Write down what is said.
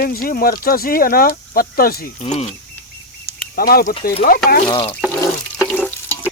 C મરચા C અને પત્તર C. તમાલ પત્તર એટલો. હા.